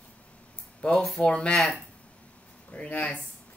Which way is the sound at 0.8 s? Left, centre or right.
Left.